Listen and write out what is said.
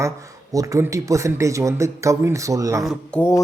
ஒரு 20% வந்து கவின்னு சொல்லலாம். ஒரு.